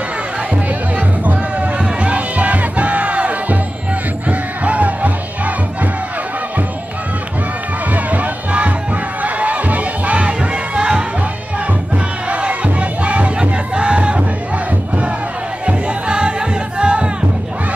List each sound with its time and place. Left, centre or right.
0.9 s music: right
4.3 s battle cry: right
7.9 s run: right
9.2 s music: right
12.3 s crowd: right
15.6 s music: right